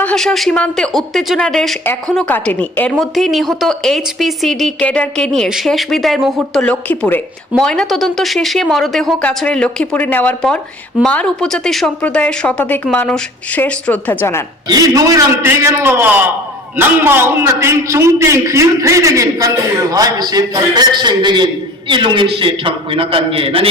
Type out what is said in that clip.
হাসাও সীমান্তে উত্তেজনা রেশ এখনও কাটেনি। এর মধ্যেই নিহত এইচপিসিডি ক্যাডারকে নিয়ে শেষ বিদায়ের মুহূর্ত লক্ষ্মীপুরে। ময়নাতদন্ত শেষে মরদেহ কাছাড়ের লক্ষ্মীপুরে নেওয়ার পর মার উপজাতি সম্প্রদায়ের শতাধিক মানুষ শেষ শ্রদ্ধা জানান। I hnuoi ram tieng en loa, nangma umna tieng chung tieng thlir thei dingin kan lungril hai mi siem thar pek seng dingin i lunginsiet ṭhangpuina kan ngen a nih.